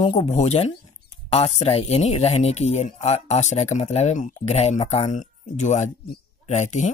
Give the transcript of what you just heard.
को भोजन, आश्रय यानी रहने की, आश्रय का मतलब है गृह, मकान जो आज रहते हैं।